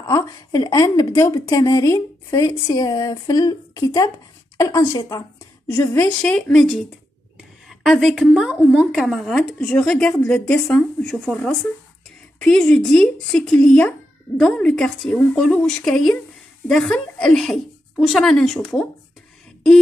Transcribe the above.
الآن نبداو بالتمارين في الكتاب الأنشطة. Je vais chez Majid. Avec ma ou mon camarade, je regarde le dessin, نشوفوا الرسم. Puis je dis ce qu'il y a dans le quartier. ونقولوا واش كاين داخل الحي. واش رانا نشوفوا؟